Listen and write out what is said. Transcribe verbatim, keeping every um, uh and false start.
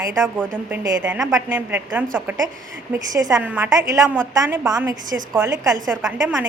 మైదా, గోధుమ పిండి ఏదైనా, బట్ నేను బ్రెడ్ క్రమ్స్ ఒకటే మిక్స్ చేశాను అనమాట. ఇలా మొత్తాన్ని బాగా మిక్స్ చేసుకోవాలి కలిసే వరకు. అంటే మనకి.